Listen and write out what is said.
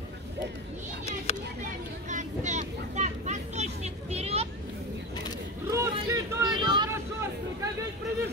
Миниатюрная американская. Так, восточник вперед. Русский. Вперед.